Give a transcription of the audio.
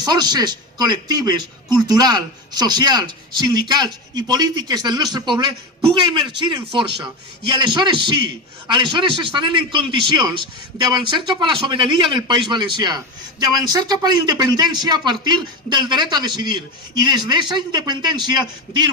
Forces col·lectives, culturals, socials, sindicals i polítiques del nostre poble pugui emergir en força. I aleshores sí, aleshores estarem en condicions d'avançar cap a la sobirania del País Valencià, d'avançar cap a la independència a partir del dret a decidir. I des d'aquesta independència dir.